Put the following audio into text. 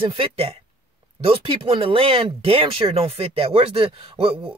Fit that. Those people in the land damn sure don't fit that. Where's the...